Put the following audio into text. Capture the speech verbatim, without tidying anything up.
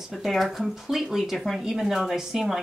But they are completely different, even though they seem like